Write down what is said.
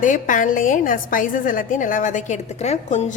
அதே பேன்லேயே நான் ஸ்பைசஸ் எல்லாத்தையும் நல்லா வதக்கி எடுத்துக்கிறேன். கொஞ்சம்.